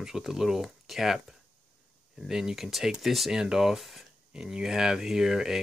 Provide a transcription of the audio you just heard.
Comes with a little cap, and then you can take this end off, and you have here a